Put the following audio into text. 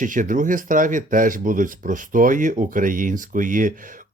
Чи другі страві теж будуть з простої української.